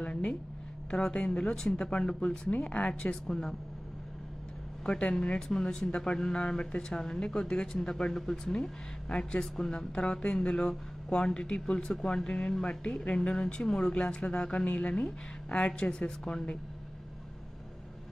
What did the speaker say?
అండి. తర్వాత ఇందులో చింతపండు పులుసుని యాడ్ చేసుకుందాం. ఒక 10 మినిట్స్ ముందు చింతపండు నానబెడితే చాలండి. కొద్దిగా చింతపండు పులుసుని యాడ్ చేసుకుందాం. తర్వాత ఇందులో పులుసు క్వాంటిటీని బట్టి 2 నుంచి 3 గ్లాసుల దాకా నీళ్ళని యాడ్ చేసేసుకోండి.